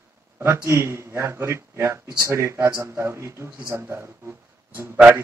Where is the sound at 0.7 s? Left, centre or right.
Right.